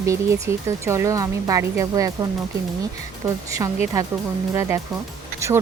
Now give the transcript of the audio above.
বেরিয়েছি। তো চলো আমি বাড়ি যাব এখন ওকে নিয়ে। তো সঙ্গে থাকো বন্ধুরা, দেখো।